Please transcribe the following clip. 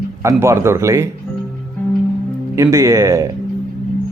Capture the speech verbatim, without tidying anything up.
அன்பார்ந்தவர்களே, இன்றைய.